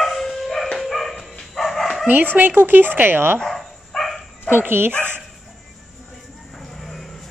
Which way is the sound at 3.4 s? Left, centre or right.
Centre.